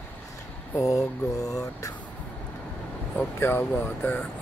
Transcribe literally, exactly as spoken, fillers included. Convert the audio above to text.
ओ God, ओ क्या बात है।